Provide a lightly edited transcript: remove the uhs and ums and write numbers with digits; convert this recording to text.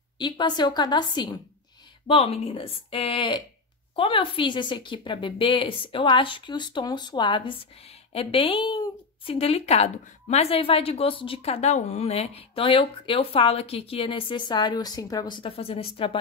E passei o cadarcinho. Bom, meninas, como eu fiz esse aqui pra bebês, eu acho que os tons suaves é bem, assim, delicado. Mas aí vai de gosto de cada um, né? Então, eu falo aqui que é necessário, assim, pra você tá fazendo esse trabalho.